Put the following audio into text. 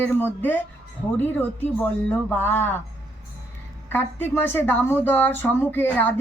মধ্যে হরিরতি বল্লভা। কার্তিক মাসে দামোদর সম্মুখে।